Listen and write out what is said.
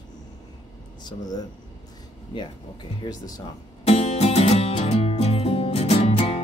Some of the, yeah, okay, here's the song.